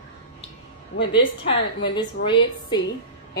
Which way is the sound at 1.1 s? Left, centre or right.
Centre.